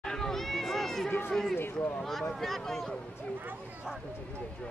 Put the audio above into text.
Who they draw, they might get one of the two, but depends on who they draw.